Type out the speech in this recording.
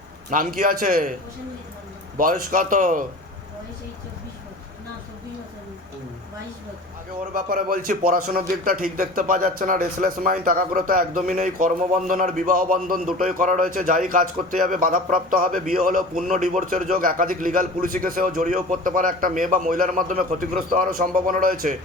নাম কি আছে? প্রসেনজিৎ হালদার। বয়স কত? বয়স এই 24 বছর, না 24 বছর না, 22 বছর। আগে ওর ব্যাপারে বলছি, পড়াশোনার দিকটা ঠিক দেখতে পাওয়া যাচ্ছে না, রেসলেস মাইন্ড, টাকাগুলো তো একদমই নেই, কর্মবন্ধন আর বিবাহ বন্ধন দুটোই করা রয়েছে, যাই কাজ করতে যাবে বাধাপ্রাপ্ত হবে, বিয়ে হলেও পূর্ণ ডিভোর্সের যোগ, একাধিক লিগাল পুলিশি কেসেও জড়িয়েও পড়তে পারে, একটা মেয়ে বা মহিলার মাধ্যমে ক্ষতিগ্রস্ত হওয়ারও সম্ভাবনা রয়েছে।